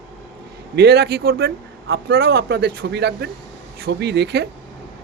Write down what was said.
মেয়েরা কী করবেন, আপনারাও আপনাদের ছবি রাখবেন, ছবি রেখে।